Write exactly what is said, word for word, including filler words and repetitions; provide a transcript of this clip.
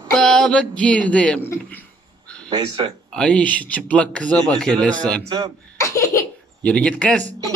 Dağınık girdim. Neyse. Ay şu çıplak kıza bak İyi geceler hele sen. hayatım. Yürü git kız.